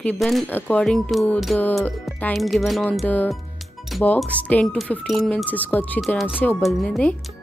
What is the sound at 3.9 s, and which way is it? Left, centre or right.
Music, centre.